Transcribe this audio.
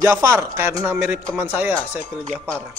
Jafar, karena mirip teman saya, saya pilih Jafar.